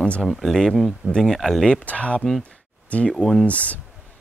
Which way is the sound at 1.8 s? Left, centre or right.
Left.